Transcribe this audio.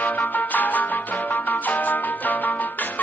(no speech)